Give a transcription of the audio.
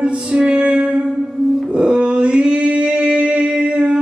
To believe.